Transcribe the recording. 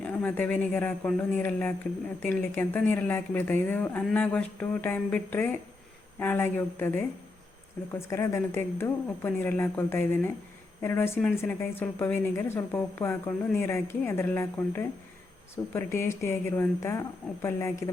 ಮತ್ತು ವೆನಿಗರ್ ಹಾಕ್ಕೊಂಡು ನೀರಲ್ಲಿ ಹಾಕಿ ತಿನ್ನಲಿಕ್ಕೆ ಅಂತ ನೀರಲ್ಲಿ ಹಾಕಿ ಬಿಡ್ತಾರೆ. ಇದು ಅನ್ನಾಗುವಷ್ಟು ಟೈಮ್ ಬಿಟ್ಟರೆ ಹಾಳಾಗಿ ಹೋಗ್ತದೆ. ಅದಕ್ಕೋಸ್ಕರ ಅದನ್ನು ತೆಗೆದು ಉಪ್ಪು ನೀರಲ್ಲಿ ಹಾಕ್ಕೊಳ್ತಾ ಇದ್ದೇನೆ. ಎರಡು ಹಸಿಮೆಣಸಿನಕಾಯಿ, ಸ್ವಲ್ಪ ವೆನಿಗರ್, ಸ್ವಲ್ಪ ಉಪ್ಪು ಹಾಕ್ಕೊಂಡು ನೀರು ಹಾಕಿ ಅದರಲ್ಲಿ ಹಾಕ್ಕೊಂಡ್ರೆ ಸೂಪರ್ ಟೇಸ್ಟಿಯಾಗಿರುವಂಥ ಉಪ್ಪಲ್ಲಿ ಹಾಕಿದ.